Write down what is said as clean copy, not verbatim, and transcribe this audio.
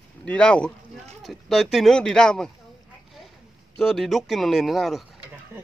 Đi đâu? Đây tí nữa đi đâu mà. Giờ đi đúc cái nó lên thế nào được.